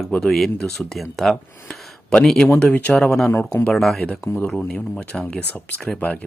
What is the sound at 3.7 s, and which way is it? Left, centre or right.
Speech, centre.